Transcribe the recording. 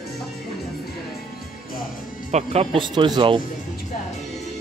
Пока пустой зал.